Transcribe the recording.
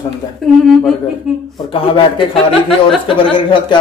पसंद है बर्गर, और कहाँ बैठ के खा रही थी और उसके बर्गर के साथ क्या।